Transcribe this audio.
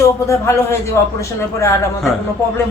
ও বোধহয় ভালো হয়ে যাবে অপারেশনের পরে, আর আমাদের কোনো প্রবলেম।